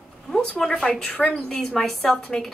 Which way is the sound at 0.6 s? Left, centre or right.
Centre.